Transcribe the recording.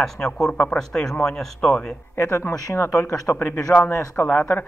Kur paprastai žmonės stovi. Этот мужчина только что прибежал на эскалатор.